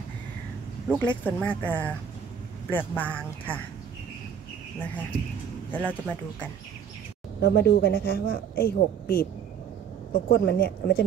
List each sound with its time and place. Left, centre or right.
0.9 s speech: centre
5.7 s speech: centre
7.4 s a woman's voice: left